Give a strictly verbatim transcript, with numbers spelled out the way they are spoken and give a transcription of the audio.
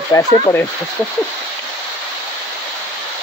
पैसे पड़े।